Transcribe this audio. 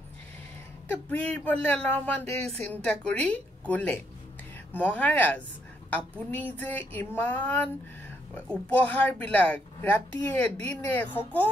বীৰবলে অলপমান দেৰি চিন্তা কৰি ক'লে, মহাৰাজ, আপুনি যে ইমান উপহাৰবিলাক ৰাতিয়ে দিনে সকলো।